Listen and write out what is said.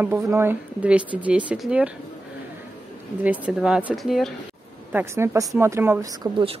Обувной 210 лир, 220 лир. Так, мы посмотрим обувь с каблучком.